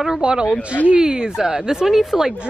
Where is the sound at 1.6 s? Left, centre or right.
Centre.